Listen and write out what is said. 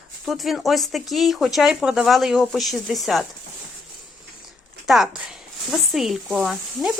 Тут він ось такий, хоча й продавали його по 60. Так, Василько, не.